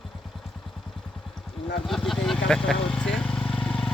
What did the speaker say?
ওনার বুদ্ধিতে এই কাজ করা হচ্ছে।